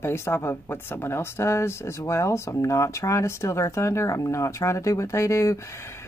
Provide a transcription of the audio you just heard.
Based off of what someone else does as well. So I'm not trying to steal their thunder. I'm not trying to do what they do.